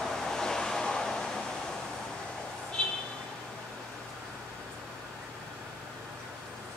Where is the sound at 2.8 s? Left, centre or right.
Centre.